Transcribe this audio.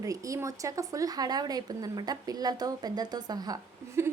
ఈమె వచ్చాక ఫుల్ హడావిడి అయిపోయింది అనమాట, పిల్లలతో పెద్దతో సహా.